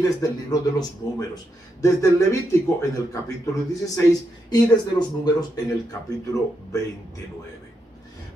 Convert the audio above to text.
Desde el libro de los Números, desde el Levítico en el capítulo 16 y desde los Números en el capítulo 29.